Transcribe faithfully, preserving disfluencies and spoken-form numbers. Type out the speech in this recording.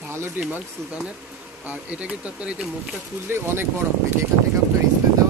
ভালো ডিমান্ড সুলতানের। আর এটা কিন্তু আপনার এই যে মুখটা খুললেই অনেক বড় হবে, যেখান থেকে আপনার স্পেস দেওয়া।